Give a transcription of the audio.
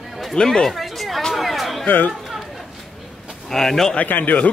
Limbo. No, I can't do it. Who